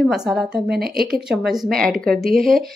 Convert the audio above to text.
मसाला था मैंने एक एक चम्मच इसमें ऐड कर दिए है।